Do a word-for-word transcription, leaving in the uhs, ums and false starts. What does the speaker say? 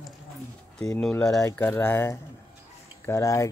तीनों लड़ाई कर रहा है, करा है।